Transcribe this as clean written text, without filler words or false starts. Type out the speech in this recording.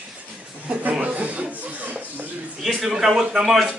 Вот. Если вы кого-то намажете